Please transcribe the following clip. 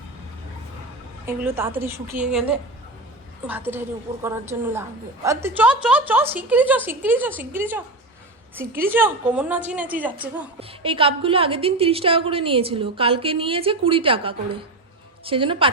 এগুলো তাড়াতাড়ি শুকিয়ে গেলে ভাতের হাঁড়ি উপর করার জন্য লাগবে। আর তুই চ চ চ, শিগগিরই চ, শিগগিরই চ, শিগগিরই চ, শিগগিরই চ, কোমর নাচিয়ে নাচিয়ে যাচ্ছে তো। এই কাপগুলো আগের দিন 30 টাকা করে নিয়েছিল, কালকে নিয়েছে 20 টাকা করে, সেজন্য।